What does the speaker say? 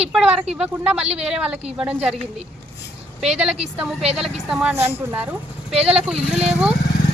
ఇప్పటి వరకు ఇవ్వకుండా మళ్ళీ వేరే వాళ్ళకి ఇవ్వడం జరిగింది. పేదలకు ఇస్తాము, పేదలకు ఇస్తాము అని అంటున్నారు. పేదలకు ఇల్లు లేవు.